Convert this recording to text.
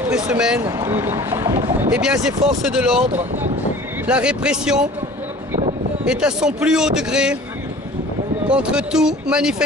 Après semaine, eh bien, ces forces de l'ordre, la répression est à son plus haut degré contre tout manifestant.